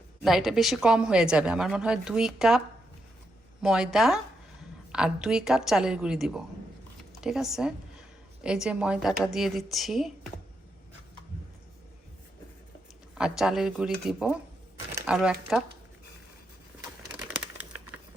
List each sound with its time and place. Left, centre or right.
0.3 s a woman's voice: centre
3.6 s a woman's voice: centre
13.1 s a woman's voice: centre